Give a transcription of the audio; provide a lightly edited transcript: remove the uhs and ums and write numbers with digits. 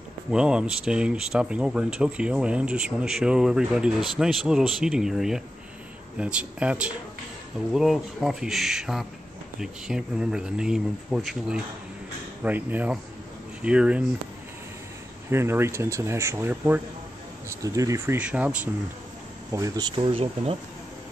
Well, I'm stopping over in Tokyo and just want to show everybody this nice little seating area that's at a little coffee shop. I can't remember the name, unfortunately, right now. Here in Narita International Airport. It's the duty-free shops and all the other stores open up.